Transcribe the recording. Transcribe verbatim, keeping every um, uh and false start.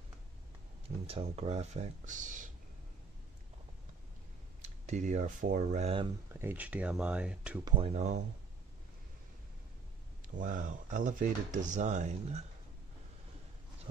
Intel graphics, D D R four RAM, H D M I two point oh. Wow, elevated design.